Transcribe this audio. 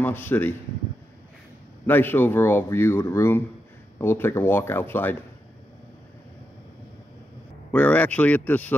City. Nice overall view of the room. We'll take a walk outside. We're actually at this